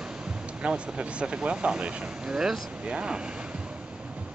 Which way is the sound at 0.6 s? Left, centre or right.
Right.